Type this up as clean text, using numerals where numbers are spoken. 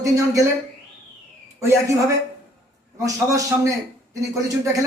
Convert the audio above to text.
দিন যখন গেলেন ওই একইভাবে, এবং সবার সামনে তিনি কলিচুনটা খেলেন।